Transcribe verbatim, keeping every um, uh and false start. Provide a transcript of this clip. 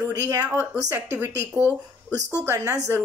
ज़रूरी है और उस एक्टिविटी को उसको करना ज़रूरी।